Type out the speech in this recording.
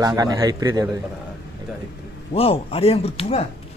Langkanya hybrid ya, Pak? Wow, ada yang berbunga.